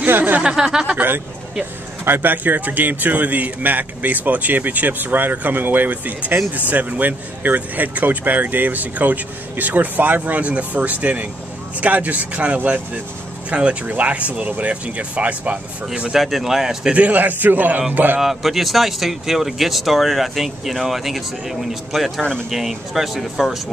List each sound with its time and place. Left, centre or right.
0.0 s a sound: right
0.4 s speech: centre
0.9 s a man's voice: right
2.3 s speech: right
16.1 s speech: centre
16.9 s speech: right
18.2 s speech: centre